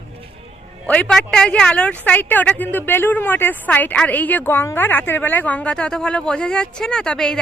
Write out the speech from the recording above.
ওই পারটা যে আলোর সাইডটা, ওটা কিন্তু বেলুড় মঠের সাইড। আর এই যে গঙ্গা, রাতের বেলায় গঙ্গা তো অত ভালো বোঝা যাচ্ছে না, তবে এই।